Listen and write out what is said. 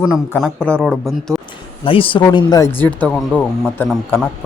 ನಮ್ಮ ಕನಕಪುರ ರೋಡ್ ಬಂತು. ನೈಸ್ ರೋಡಿಂದ ಎಕ್ಸಿಟ್ ತಗೊಂಡು ಮತ್ತು ನಮ್ಮ ಕನಕಪುರ.